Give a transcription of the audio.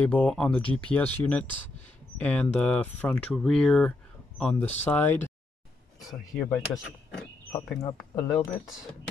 Cable on the GPS unit and the front to rear on the side. So here, by just popping up a little bit.